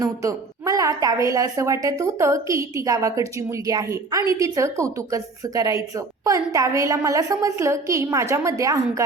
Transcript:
नव्हतं. मला त्यावेळेला असं वाटत होतं की ती गावाकडची मुलगी आहे आणि तिचं कौतुकच करायचं. पण त्यावेळेला मला समजलं की माझ्यामध्ये अहंकार.